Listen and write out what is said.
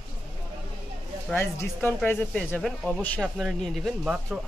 Price discount প্রাইসে পেয়ে যাবেন, অবশ্যই আপনারা নিয়ে নেবেন মাত্র।